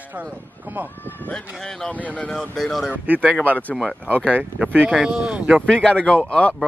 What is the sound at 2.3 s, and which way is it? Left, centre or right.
Speech, centre.